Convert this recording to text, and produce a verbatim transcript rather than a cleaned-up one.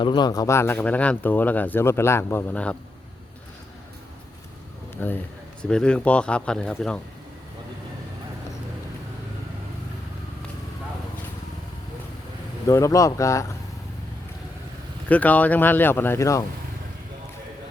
ลูกน้องเขาบ้านแล้วก็ไปรายงานตัวแล้วก็เสียรถไปล่างบ่มานะครับ อันนี้สิเป็นอึ้งปอครับคันนี้ครับพี่น้อง โดยรอบๆกะ คือเก่ายังมันเลี้ยวปานใดพี่น้อง